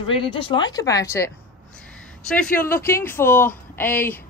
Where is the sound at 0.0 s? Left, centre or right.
Centre.